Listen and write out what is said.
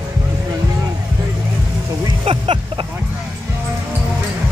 Run, run. A week. Bike ride.